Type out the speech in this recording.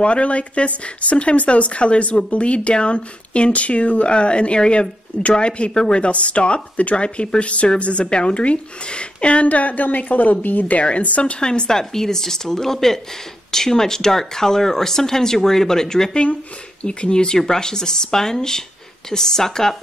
Water like this, sometimes those colors will bleed down into an area of dry paper where they'll stop. The dry paper serves as a boundary, and they'll make a little bead there. And sometimes that bead is just a little bit too much dark color, or sometimes you're worried about it dripping. You can use your brush as a sponge to suck up